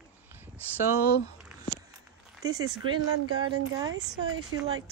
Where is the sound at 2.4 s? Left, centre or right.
Centre.